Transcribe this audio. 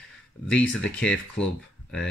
These are the Cave Club.